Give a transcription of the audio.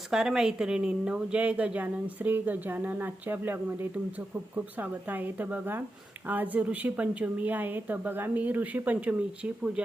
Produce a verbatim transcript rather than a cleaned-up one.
नमस्कार मैत्रिणींनो, जय गजानन, श्री गजानन. आजच्या ब्लॉगमध्ये तुमचं खूप खूप स्वागत आहे. तर बघा, आज ऋषीपंचमी आहे. तर बघा, मी ऋषीपंचमीची पूजा.